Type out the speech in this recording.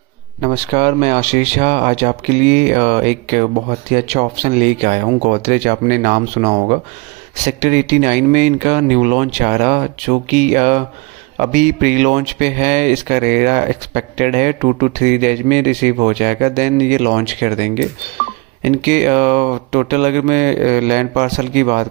नमस्कार, मैं आशीष झा आज आपके लिए एक बहुत ही अच्छा ऑप्शन लेके आया हूँ। गोदरेज, आपने नाम सुना होगा। सेक्टर 89 में इनका न्यू लॉन्च आ रहा, जो कि अभी प्री लॉन्च पे है। इसका रेरा एक्सपेक्टेड है 2 to 3 days में रिसीव हो जाएगा, then ये लॉन्च कर देंगे। इनके टोटल अगर मैं लैंड पार्सल की बात